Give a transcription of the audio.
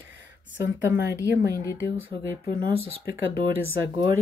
Santa Maria, Mãe de Deus, rogai por nós, os pecadores, agora